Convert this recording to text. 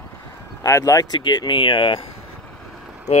I'd like to get me a little